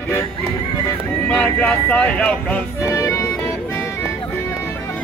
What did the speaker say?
Uma graça e alcançou.